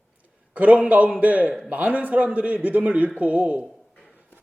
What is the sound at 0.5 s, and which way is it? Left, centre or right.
A man's voice, right.